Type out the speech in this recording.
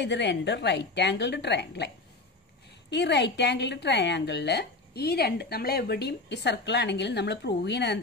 ഇത് രണ്ടും right angled ട്രയാങ്കിളായി. ഈ റൈറ്റ് ആംഗിൾഡ് ട്രയാങ്കിളിൽ ഈ രണ്ട് നമ്മൾ എവിടെയും ഈ സർക്കിൾ ആണെങ്കിലും നമ്മൾ പ്രൂവ് ചെയ്യണത്.